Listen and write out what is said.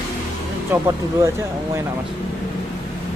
Ini copot dulu aja, enak, Mas.